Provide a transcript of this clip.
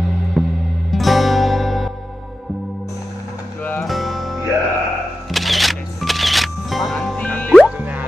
Dua. Nanti. Maksudnya.